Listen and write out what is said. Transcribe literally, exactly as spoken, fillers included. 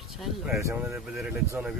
Eh, siamo andati a vedere le zone più